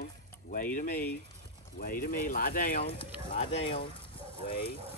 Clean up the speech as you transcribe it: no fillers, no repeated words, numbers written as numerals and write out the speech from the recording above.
Way to me. Way to me. Lie down. Lie down. Way.